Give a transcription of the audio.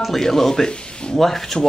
A little bit left to